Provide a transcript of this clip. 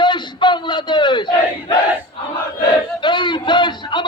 দেশ বাংলাদেশ, এই দেশ।